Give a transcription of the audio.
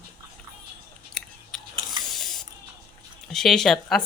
সেই স্বাদ।